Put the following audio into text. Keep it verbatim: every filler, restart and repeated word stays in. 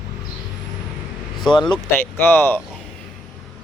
ส่วนลูกเตะก็